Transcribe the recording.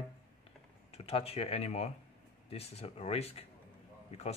To touch here anymore. This is a risk because.